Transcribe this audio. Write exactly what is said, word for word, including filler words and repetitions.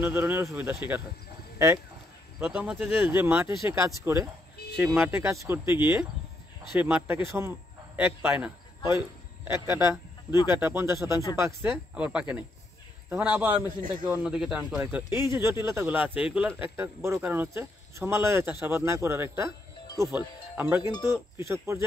ধরনের অসুবিধার শিকার হয়। এক, প্রথম হচ্ছে যে যে মাঠে সে কাজ করে, সেই মাঠে কাজ করতে গিয়ে সে মাঠটাকে সম এক পায় না, হয় এক কাটা দুই কাটা পঞ্চাশ শতাংশ পাকছে, আবার পাকে নেই, তখন আবার মেশিনটাকে অন্যদিকে টার্ন করাইতে হয়। এই যে জটিলতাগুলো আছে, এগুলোর একটা বড় কারণ হচ্ছে সমালয়ে চাষাবাদ না করার একটা কুফল। আমরা কিন্তু কৃষক পর্যায়ে।